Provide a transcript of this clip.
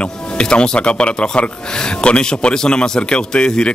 Estamos acá para trabajar con ellos, por eso no me acerqué a ustedes directamente.